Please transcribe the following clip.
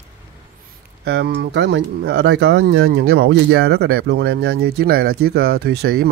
Ở đây có những cái mẫu dây da rất là đẹp luôn anh em nha. Như chiếc này là chiếc Thụy Sĩ.